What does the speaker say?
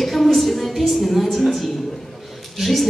Легкомысленная песня на один день. Жизнь.